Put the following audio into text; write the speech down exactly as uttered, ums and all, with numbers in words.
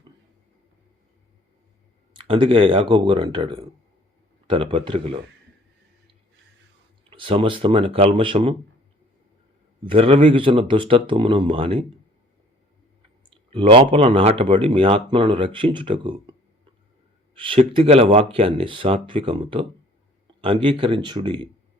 అందుకే యాకోబు గారు అంటాడు తన పత్రికలో, సమస్తమైన కల్మషము, విర్రవీగుచున్న దుష్టత్వమును మాని లోపల నాటబడి మీ ఆత్మలను రక్షించుటకు శక్తిగల వాక్యాన్ని సాత్వికముతో అంగీకరించుడి.